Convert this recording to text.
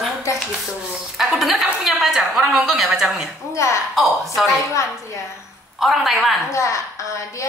Mudah gitu. Aku dengar kamu punya pacar, orang Hongkong ya pacarmu ya? Enggak. Oh, sorry. Taiwan sih ya. Orang Taiwan? Enggak, dia.